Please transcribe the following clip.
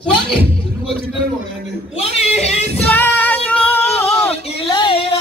Ìlú ti dẹ́nu rẹ ni. وإحسان.